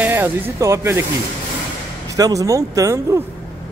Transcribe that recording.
É, as Easy Top, olha aqui. Estamos montando.